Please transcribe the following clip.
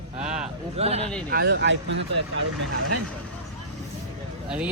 હા, ઓપ્પો નો લઈ લે. આ આઈફોન તો સારું મેં આવે ને. અને.